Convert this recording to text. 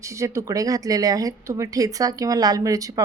मिरचीचे तुकडे घातलेले आहेत. तुम्ही ठेचा किंवा लाल मिरची.